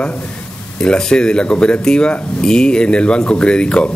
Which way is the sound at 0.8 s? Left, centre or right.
Centre.